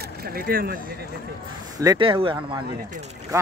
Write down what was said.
लेटे हनुमान जी, लेटे हुए हनुमान जी हैं।